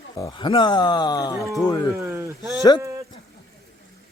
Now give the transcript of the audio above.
하나, 둘, 셋.